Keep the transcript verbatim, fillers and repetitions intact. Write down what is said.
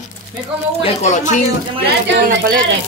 Me como una. Y el colochín. Y el una paleta.